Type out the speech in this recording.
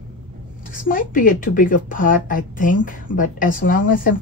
This might be a too big a pot, I think, but as long as I'm